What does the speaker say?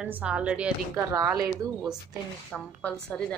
Friends, already అది ఇంకా రాలేదు, వస్తే మీకు కంపల్సరీ.